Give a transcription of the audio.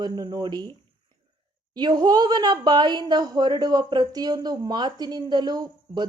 ನೋಡಿ, ಯೆಹೋವನ ಬಾಯಿಂದ ಹೊರಡುವ ಪ್ರತಿಯೊಂದು ಮಾತಿನಿಂದಲೂ.